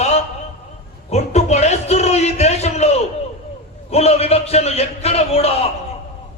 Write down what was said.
కుంటు పడేస్తుర్రు ఈ దేశంలో. కుల వివక్షను ఎక్కడ కూడా.